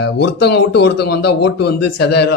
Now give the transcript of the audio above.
ஒருத்தவங்க விட்டு ஒருத்தவங்க வந்தா ஓட்டு வந்து செதற.